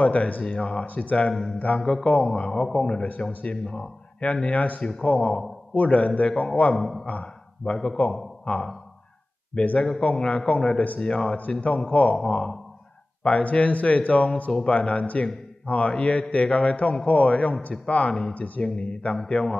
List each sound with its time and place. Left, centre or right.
0.0 s speech: left
1.3 s a sound: centre
1.8 s a man's voice: centre
2.2 s speech: centre
6.8 s speech: centre
7.1 s a sound: left
7.7 s a man's voice: centre
8.0 s a man's voice: left
11.9 s speech: left
12.3 s a man's voice: centre
13.2 s a man's voice: left